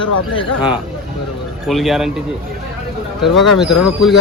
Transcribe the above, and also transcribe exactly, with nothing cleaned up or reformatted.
सर्व आपले आहे का? हा. बरोबर. फुल गॅरंटीची. तर बघा मित्रांनो, फुल.